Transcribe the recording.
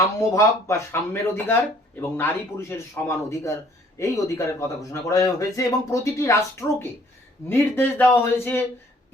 সাম্যভাব বা সাম্যের অধিকার এবং নারী পুরুষের সমান অধিকার, এই অধিকারের কথা ঘোষণা করা হয়েছে এবং প্রতিটি রাষ্ট্রকে নির্দেশ দেওয়া হয়েছে।